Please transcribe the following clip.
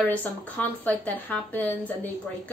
There is some conflict that happens and they break